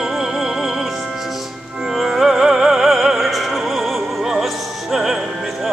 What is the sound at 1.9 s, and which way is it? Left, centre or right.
Music, centre.